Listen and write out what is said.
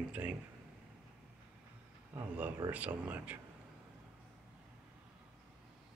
Think. I love her so much.